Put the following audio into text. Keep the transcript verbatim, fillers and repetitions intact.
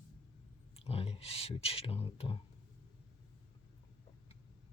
Ay, switch lang to.